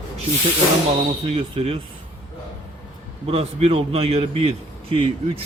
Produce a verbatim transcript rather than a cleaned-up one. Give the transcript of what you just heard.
Şimdi tekrardan bağlamasını gösteriyoruz. Burası bir olduğuna göre bir, iki, üç.